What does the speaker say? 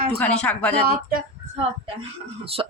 একটুখানি শাক ভাজা সবটা।